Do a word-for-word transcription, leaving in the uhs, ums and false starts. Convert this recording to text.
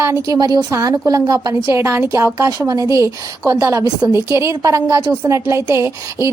మరియు సానుకూలంగా పనిచేయడానికి అవకాశం అనేది కొంత లభిస్తుంది. కెరీర్ పరంగా చూసినట్లయితే ఈ.